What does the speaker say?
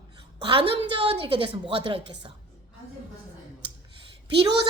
관음전 이렇게 돼서 뭐가 들어있겠어? 비로자.